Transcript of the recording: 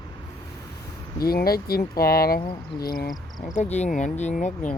ยิงได้กินปลานะครับยิงมันก็ยิงเหมือนยิงนกนี่